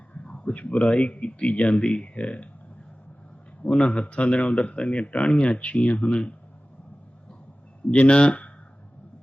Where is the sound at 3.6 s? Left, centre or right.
Left.